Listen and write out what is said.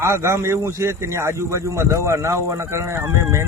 આ ગામ એવું છે કે ત્યાં આજુબાજુમાં દવા ના હોવાના કારણે અમે.